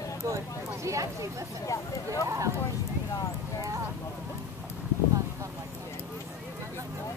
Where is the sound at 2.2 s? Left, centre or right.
Right.